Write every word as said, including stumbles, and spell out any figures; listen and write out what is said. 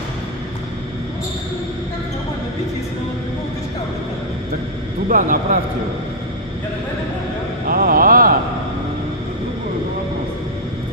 Как нормально бить, если он от любого тычка улетает? Так туда направьте его. Я туда не направляю. А-а-а. Это другой вопрос.